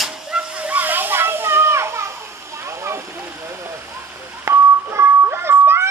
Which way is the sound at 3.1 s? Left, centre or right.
Right.